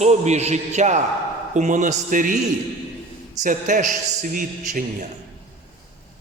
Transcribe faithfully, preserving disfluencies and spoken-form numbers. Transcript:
Собі життя у монастирі — це теж свідчення.